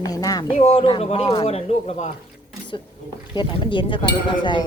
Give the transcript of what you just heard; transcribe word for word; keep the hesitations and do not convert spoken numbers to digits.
นี่น้ำ นี่โอลูกระบอนี่โอนั่นลูกระบอ สุดเฮ็ดให้มันเย็นซะก่อนแล้วก็ใส่